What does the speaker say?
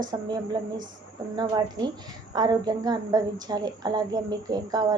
సమయంలో మీ ఉన్న వాటిని ఆరోగ్యంగా అనుభవించాలి. అలాగే మీకు ఏం కావాలో.